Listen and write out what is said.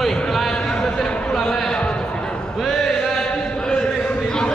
L-ai atins, dă-te în pula mea. Băi, l-ai atins, băi.